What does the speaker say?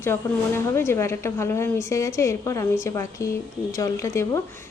যখন মনে হবে যে ব্যাটারটা ভালোভাবে মিশে গেছে, এরপর আমি যে বাকি জলটা দেবো।